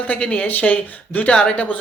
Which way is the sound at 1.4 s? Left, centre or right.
Left.